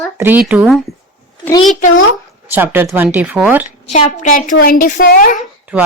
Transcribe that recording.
3 2. 3 2. Chapter 24. Chapter 24.